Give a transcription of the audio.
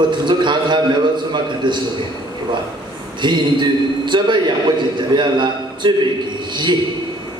དེ་ཚོ་གང་ག་མེད་པ་ཚོད་མ་ག་འདྲ་བཟོ་གི་རེད་པ། དེ་ཡིན་དུས་རྩོད་པ་ཡག་པོ་ཅིག་རྒྱབ་ཡ་ལ་རྩོད་པའི་གི་གཞི།